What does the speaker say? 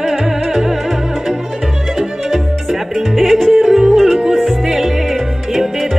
Se aprinde cerul cu stele, eu te